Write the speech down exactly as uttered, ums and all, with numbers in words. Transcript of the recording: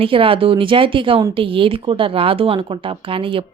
రాదు, నిజాయితీగా ఉంటే ఏది కూడా రాదు అనుకుంటాం. కానీ.